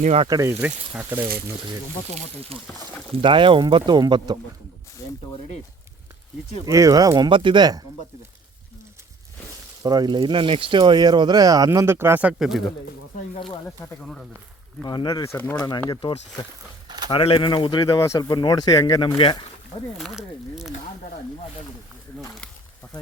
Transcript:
ನೀವು ಆ ಕಡೆ ಇಡ್ರಿ, ಆ ಕಡೆ ಹೋಗ್ ನೋಡ್ರಿ. 9 9 ಐತೆ ನೋಡ್ರಿ. ದಾಯ 9 9. 9 9, 8.5 ಅಡಿ ಈಚೆ. ಏ, 9 ಇದೆ. 9 ಇದೆ. ಪರವಾಗಿಲ್ಲ. ಇನ್ನು ನೆಕ್ಸ್ಟ್ ಇಯರ್ ಹೋದರೆ 11 ಕ್ರಾಸ್ ಆಗ್ತೈತಿ ಇದು. ಈಗ ಹೊಸ ಹಿಂಗಾರು ಅಲ್ಲೇ ಸ್ಟಾರ್ಟ್ ಆಗ್ಯಾವ ನೋಡ್ರಿ ಅಲ್ಲಿ. ಹಾಂ, ನೋಡ್ರಿ ಸರ್, ನೋಡೋಣ, ಹಂಗೆ ತೋರಿಸಿ ಸರ್. ಹರಳೇನೇನೋ ಉದುರಿದಾವ, ಸ್ವಲ್ಪ ನೋಡಿಸಿ ಹಂಗೆ ನಮಗೆ. ಬನ್ನಿ ನೋಡ್ರಿ ನೀವು, ನಾನು ಬೇಡ, ನೀವು ಅಡ್ಡಾಡ್ಬಿಡಿ ನೋಡ್ರಿ ಹೊಸ.